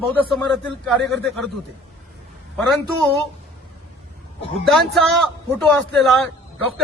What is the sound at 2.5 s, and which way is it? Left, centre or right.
Speech, centre.